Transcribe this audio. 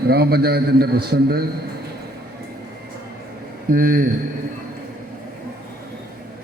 ഗ്രാമപഞ്ചായത്തിന്റെ പ്രസിഡന്റ്, ഈ